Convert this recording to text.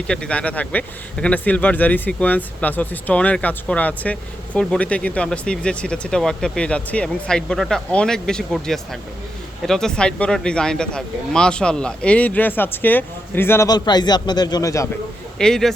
ডিজাইনটা থাকবে। এখানে সিলভার জারি সিকোয়েন্স প্লাস হচ্ছে স্টোনের কাজ করা আছে। ফুল বডিতে কিন্তু আমরা স্লিভসের ছিটা ছিটা ওয়ার্কটা পেয়ে যাচ্ছি এবং সাইড বর্ডারটা অনেক বেশি গর্জিয়াস থাকবে। এটা হচ্ছে সাইড বর্ডার ডিজাইনটা থাকবে। মাশাআল্লাহ, এই ড্রেস আজকে রিজনেবল প্রাইসে আপনাদের জন্য যাবে। এই ড্রেস।